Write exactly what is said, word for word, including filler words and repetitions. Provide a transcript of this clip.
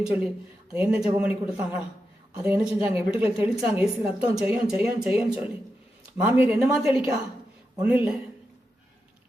சொல்லி அதை என்ன ஜெபம் பண்ணி கொடுத்தாங்களாம். அதை என்ன செஞ்சாங்க? வீட்டுக்குள்ள தெளிச்சாங்க. ஏசு ரத்தம் ஜெயம் ஜெயம் ஜெயம்னு சொல்லி. மாமியார் என்னமா தெளிக்கா? ஒன்றும் இல்லை.